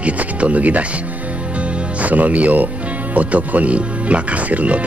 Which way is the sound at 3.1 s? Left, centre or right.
Right.